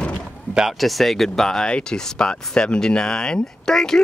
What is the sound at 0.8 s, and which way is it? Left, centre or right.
Speech, centre.